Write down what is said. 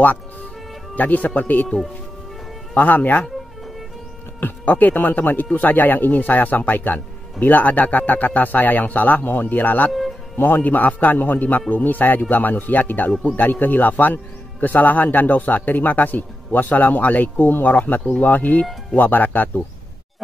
Hoax. Jadi seperti itu. Paham ya? Oke teman-teman, itu saja yang ingin saya sampaikan. Bila ada kata-kata saya yang salah, mohon diralat, mohon dimaafkan, mohon dimaklumi. Saya juga manusia, tidak luput dari kehilafan, kesalahan dan dosa. Terima kasih. Wassalamualaikum warahmatullahi wabarakatuh.